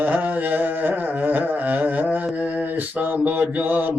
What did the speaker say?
İstanbul.